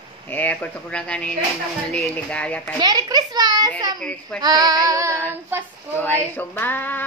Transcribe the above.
E, kutu ku na ngan ini nung liligaya kayu. Merry Christmas! Merry Christmas kekayu ngan. Ang Pasko ay